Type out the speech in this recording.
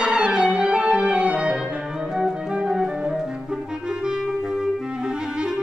(no speech)